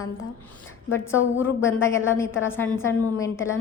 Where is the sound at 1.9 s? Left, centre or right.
Centre.